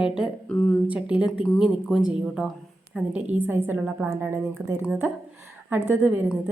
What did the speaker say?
ആയിട്ട് ചട്ടിയിൽ തിങ്ങി നിൽക്കുകയും ചെയ്യും കേട്ടോ. അതിന്റെ ഈ സൈസിലുള്ള പ്ലാന്റാണ് നിങ്ങൾക്ക് തരുന്നത്. അടുത്തത് വരുന്നത്.